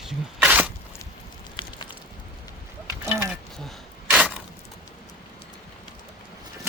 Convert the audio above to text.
지금. 아따.